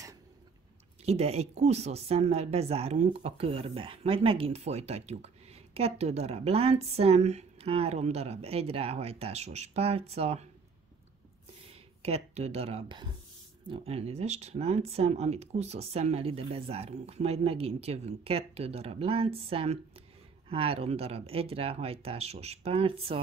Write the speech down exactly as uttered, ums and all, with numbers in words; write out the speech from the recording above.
Ide egy kúszó szemmel bezárunk a körbe, majd megint folytatjuk. Kettő darab láncszem, három darab egyráhajtásos pálca, kettő darab, no, elnézést, láncszem, amit kúszó szemmel ide bezárunk. Majd megint jövünk, kettő darab láncszem, három darab egyráhajtásos pálca,